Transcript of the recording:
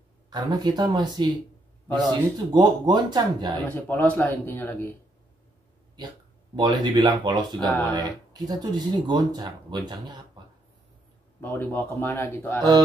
Karena kita masih di sini tuh goncang, Jai. Masih polos lah intinya lagi. Ya, boleh dibilang polos juga boleh. Kita tuh di sini goncang. Goncangnya apa? Mau dibawa kemana gitu arahnya.